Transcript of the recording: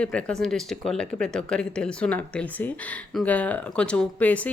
ప్రకాశం district వాళ్ళకి ప్రతి ఒక్కరికి తెలుసు నాకు తెలిసి. ఇంకా కొంచెం ఉప్పు వేసి.